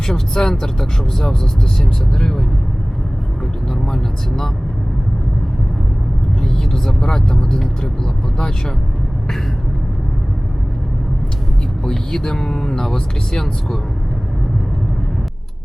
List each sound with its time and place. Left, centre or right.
0.0 s speech: centre
3.7 s vehicle: centre
6.4 s speech: centre
11.9 s speech: left